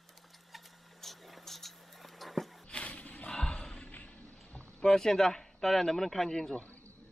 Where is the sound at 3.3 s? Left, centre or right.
Centre.